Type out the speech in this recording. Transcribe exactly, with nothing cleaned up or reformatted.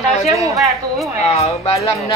Tao chế mua về túi không? Ờ, ba mươi lăm.